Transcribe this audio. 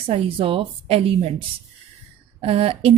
Size of elements. In